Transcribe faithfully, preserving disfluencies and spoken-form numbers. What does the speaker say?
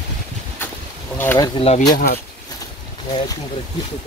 Vamos a ver si la vieja me ha hecho un fresquito.